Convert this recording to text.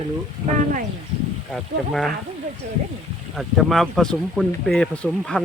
รู้ ปลาอะไร อาจจะมา เพิ่งเคยเจอได้นี่ อาจจะมาผสมปนเปผสมพันธุ์